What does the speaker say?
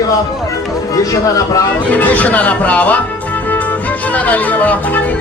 Дівчина направо, дівчина направо, дівчина наліво.